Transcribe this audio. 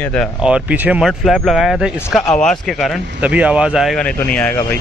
था और पीछे मड फ्लैप लगाया था इसका आवाज़ के कारण, तभी आवाज़ आएगा नहीं तो नहीं आएगा भाई।